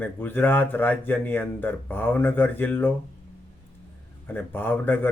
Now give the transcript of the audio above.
અને ગુજરાત રાજ્યની અંદર ભાવનગર જિલ્લો અને ભાવનગર.